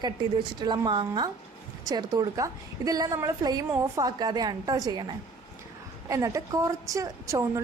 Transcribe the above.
Cut ചെയ്ത് വെച്ചിട്ടുള്ള മാങ്ങ ചേർത്ത് കൊടുക്കുക. ഇതെല്ലാം നമ്മൾ ഫ്ലെയിം ഓഫ് ആക്കാതെയാണ് കേട്ടോ ചെയ്യണേ. എന്നിട്ട് കുറച്ച് ചുവന്നുള്ളി.